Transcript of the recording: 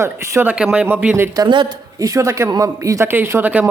Що таке мобільний інтернет і що таке.